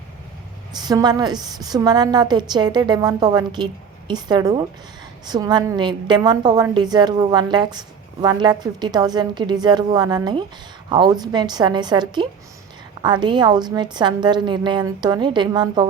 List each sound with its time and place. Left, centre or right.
0.8 s a woman's voice: centre